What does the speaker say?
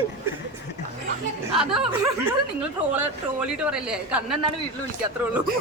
അത് നിങ്ങൾ ട്രോളിട്ട് പറയില്ലേ, കണ്ണെന്നാണ് വീട്ടിൽ വിളിക്കുക, അത്രേ ഉള്ളൂ.